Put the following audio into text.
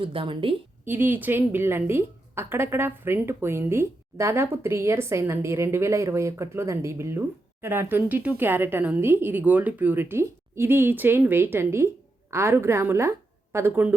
చూద్దామండి. ఇది ఈ చైన్ బిల్ అండి. అక్కడక్కడ ప్రింట్ పోయింది. దాదాపు 3 ఇయర్స్ అయిందండి. 2021లోదండి బిల్లు. ఇక్కడ 22 క్యారెట్ అని ఉంది. ఇది గోల్డ్ ప్యూరిటీ. ఇది ఈ చైన్ వెయిట్ అండి, 6 గ్రాముల 11.